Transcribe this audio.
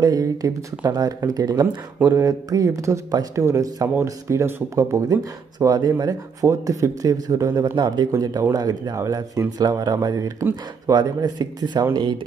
8 episode நல்லா இருக்கான்னு கேட்டிங்கன்னா ஒரு 3 எபிசோட்ஸ் ஃபஸ்ட்டு ஒரு செம ஒரு ஸ்பீடாக சூப்பராக போகுது. ஸோ அதே மாதிரி 4th 5th episode வந்து பார்த்தீங்கன்னா அப்படியே கொஞ்சம் டவுன் ஆகுது, அவ்வளோ சீன்ஸ்லாம் வர மாதிரி இருக்கும். ஸோ அதே மாதிரி 6th 7 8.